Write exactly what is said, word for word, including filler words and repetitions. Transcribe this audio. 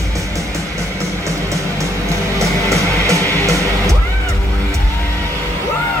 (no speech)